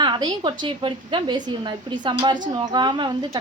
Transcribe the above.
அதையும் கொச்சைப்படுத்தி தான் பேசியிருந்தான். இப்படி சம்பாரிச்சு நோகாமல் வந்து.